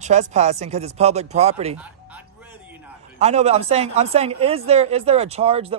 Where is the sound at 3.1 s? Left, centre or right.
Centre.